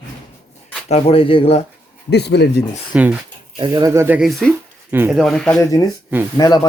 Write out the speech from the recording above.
তারপরে এই যে এগুলা ডিসপ্লের জিনিস, এগুলা দেখাইছি, এটা অনেক কাজের জিনিস। মেলা।